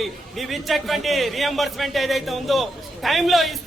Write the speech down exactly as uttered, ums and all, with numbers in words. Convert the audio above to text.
నీవు ఇచ్చేటువంటి రియంబర్స్మెంట్ ఏదైతే ఉందో టైంలో.